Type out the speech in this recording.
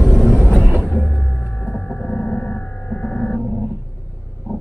(no speech)